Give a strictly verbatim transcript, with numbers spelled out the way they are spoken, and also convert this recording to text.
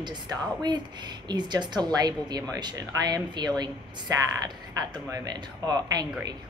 To start with is just to label the emotion. I am feeling sad at the moment, or angry.